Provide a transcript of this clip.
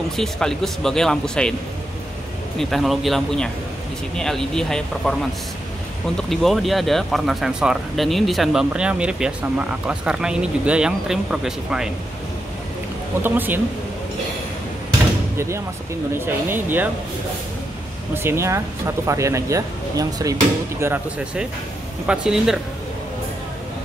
Fungsi sekaligus sebagai lampu sein. Ini teknologi lampunya. Di sini LED high performance. Untuk di bawah dia ada corner sensor, dan ini desain bumpernya mirip ya sama A-Class karena ini juga yang trim progressive line. Untuk mesin, jadi yang masuk ke Indonesia ini dia mesinnya satu varian aja, yang 1300 cc 4 silinder.